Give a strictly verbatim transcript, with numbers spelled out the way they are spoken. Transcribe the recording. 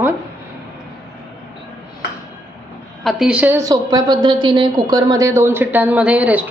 अतिशय सोप्या पद्धतीने कुकरमध्ये दोन शिट्ट्यांमध्ये रेस्टॉरंट.